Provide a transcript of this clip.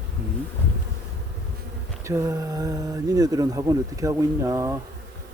자, 니네들은 학원 어떻게 하고 있냐?